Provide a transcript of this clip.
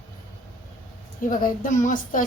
ही बघा, एकदम मस्त.